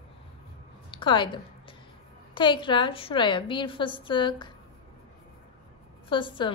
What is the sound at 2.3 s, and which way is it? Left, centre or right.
A woman's voice, centre.